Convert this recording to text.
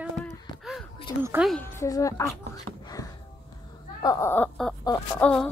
Oh.